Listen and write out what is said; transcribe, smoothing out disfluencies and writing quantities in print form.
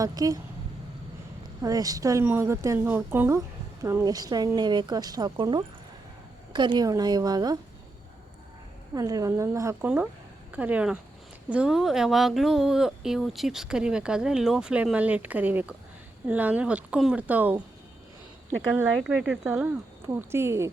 ಹಾಕಿ ಅದು ಎಷ್ಟರಲ್ಲಿ ಮುಳುಗುತ್ತೆ ಅಂತ ನೋಡಿಕೊಂಡು ನಮ್ಗೆ ಎಷ್ಟು ಎಣ್ಣೆ ಬೇಕೋ ಅಷ್ಟು ಹಾಕ್ಕೊಂಡು ಕರಿಯೋಣ. ಇವಾಗ ಅಂದರೆ ಒಂದೊಂದು ಹಾಕ್ಕೊಂಡು ಕರಿಯೋಣ. ಇದು ಯಾವಾಗಲೂ ಇವು ಚಿಪ್ಸ್ ಕರಿಬೇಕಾದ್ರೆ ಲೋ ಫ್ಲೇಮಲ್ಲಿ ಇಟ್ಟು ಕರಿಬೇಕು, ಇಲ್ಲಾಂದರೆ ಹೊತ್ಕೊಂಡ್ಬಿಡ್ತಾವೆ. ಯಾಕಂದ್ರೆ ಲೈಟ್ ವೇಟ್ ಇರ್ತಾವಲ್ಲ, ಪೂರ್ತಿ.